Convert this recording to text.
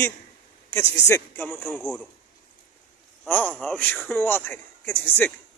كتفزك كما كنقولوا، باش نكونوا واضحين، كتفزك.